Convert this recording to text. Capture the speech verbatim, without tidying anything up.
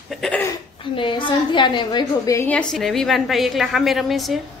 અને સંધ્યા ને વૈભવ બે અહીંયા છે ને વિવાનભાઈ એકલા સામે રમે છે.